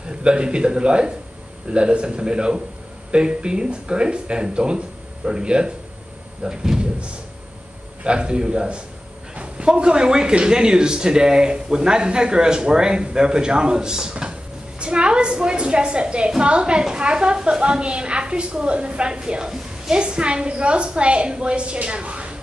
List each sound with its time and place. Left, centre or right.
0.2 s a woman's voice: right
8.0 s a woman's voice: right